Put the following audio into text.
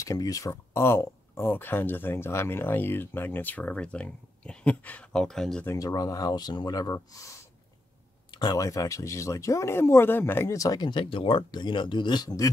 Can be used for all kinds of things. I mean, I use magnets for everything. All kinds of things around the house and whatever. My wife actually, she's like, do you have any more of them magnets I can take to work to, you know, do this and do